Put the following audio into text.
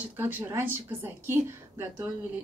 Как же раньше казаки готовили.